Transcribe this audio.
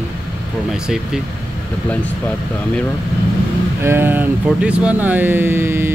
For my safety, the blind spot mirror. And for this one, I